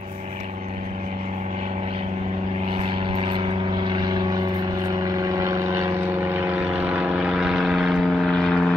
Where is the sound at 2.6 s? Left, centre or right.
Right.